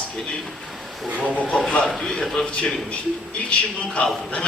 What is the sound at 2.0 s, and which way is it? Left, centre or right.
Speech, left.